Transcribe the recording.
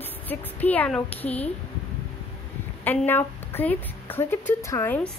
6 piano key, and now click it 2 times.